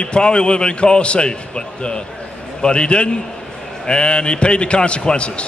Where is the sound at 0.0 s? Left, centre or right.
Left.